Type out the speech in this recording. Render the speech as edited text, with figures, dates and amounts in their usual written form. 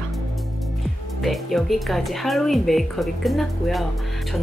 네, 여기까지 할로윈 메이크업이 끝났고요. 전